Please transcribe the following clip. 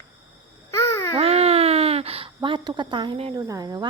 ว้าวาดตุ๊กตาให้แม่ดูหน่อยหรือว่า